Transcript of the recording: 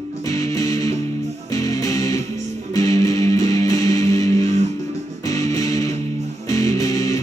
(no speech)